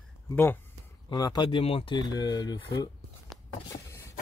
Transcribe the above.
Bon, on n'a pas démonté le feu.